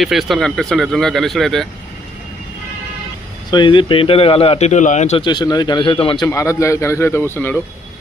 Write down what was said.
Face తో కనిపిస్తుంది ఎదురుగా గణేశుడు అయితే. సో ఇది పెయింట్ అయితే కాలేదు, అటు ఇటు లయన్స్ వచ్చేసి ఉన్నది. గణేష్ అయితే మంచి మహారాజ్ గణేషుడు అయితే కూర్చున్నాడు.